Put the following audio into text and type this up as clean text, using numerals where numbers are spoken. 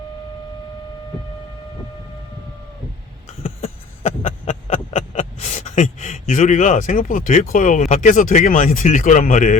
이 소리가 생각보다 되게 커요. 밖에서 되게 많이 들릴 거란 말이에요.